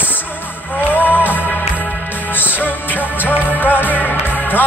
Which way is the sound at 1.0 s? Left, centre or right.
Left.